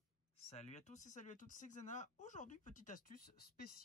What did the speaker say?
Salut à tous et salut à toutes, c'est Xana. Aujourd'hui, petite astuce spéciale.